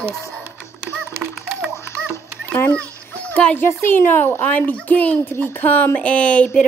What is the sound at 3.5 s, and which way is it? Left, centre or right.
A woman's voice, left.